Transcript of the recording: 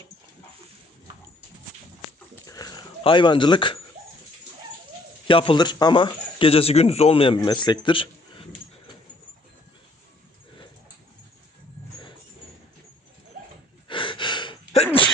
Hayvancılık yapılır ama gecesi gündüzü olmayan bir meslektir.